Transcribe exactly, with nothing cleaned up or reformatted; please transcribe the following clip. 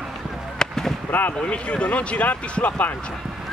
Bravo, e mi chiudo, non girarti sulla pancia.